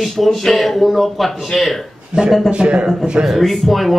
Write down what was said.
3.14. Share. Da, da, da, da, da, da, da. 3.1.